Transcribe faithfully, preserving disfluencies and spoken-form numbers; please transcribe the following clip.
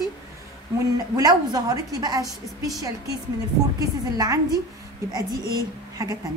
ولو ظهرت لي بقى special case من ال four cases اللي عندي يبقى دي إيه؟ حاجة تانية.